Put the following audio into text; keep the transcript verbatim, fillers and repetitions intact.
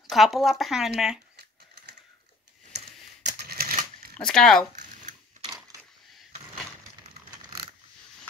Couple up behind me. Let's go.